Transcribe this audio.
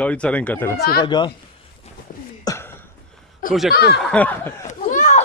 Ojca ręka teraz. Uwaga. Koziak.